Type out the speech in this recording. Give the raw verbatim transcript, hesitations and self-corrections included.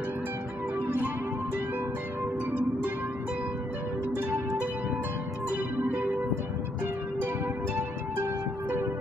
(no speech)